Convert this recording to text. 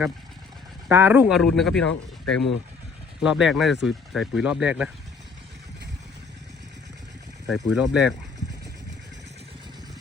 ครับ ตารุ่งอรุณนะครับพี่น้องแตงโม รอบแรกน่าจะใส่ปุ๋ยรอบแรกนะ ใส่ปุ๋ยรอบแรก